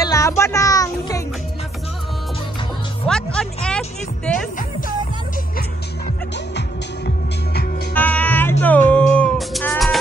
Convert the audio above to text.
La bonang tleng. What on earth is this? I know.